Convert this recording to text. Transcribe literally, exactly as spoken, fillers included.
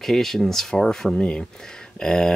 Locations far from me. And